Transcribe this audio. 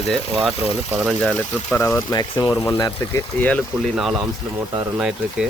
இது வாட்டர் வந்து 15,000 litre per hour maximum ஒரு மணி நேரத்துக்கு 7.4 ஆம்ஸில் மோட்டார் ரன் ஆகிட்டுருக்கு.